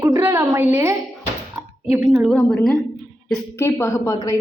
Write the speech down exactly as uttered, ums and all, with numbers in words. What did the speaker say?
குட்ராடா மயிலு, எப்படி நழுவுறான் பாருங்க. எஸ்கேப் ஆக பார்க்குறான்.